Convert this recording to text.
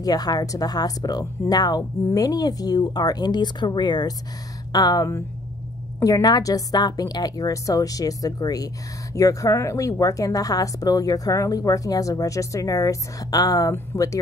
Get hired to the hospital. Now, many of you are in these careers. You're not just stopping at your associate's degree. You're currently working in the hospital. You're currently working as a registered nurse with your